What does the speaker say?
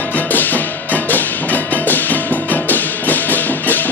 (no speech)